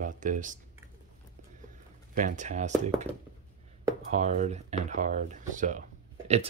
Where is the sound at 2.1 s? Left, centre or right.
Right.